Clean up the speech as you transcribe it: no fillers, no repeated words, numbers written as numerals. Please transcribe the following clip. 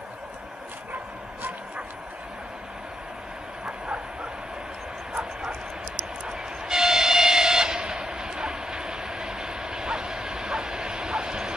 (no speech)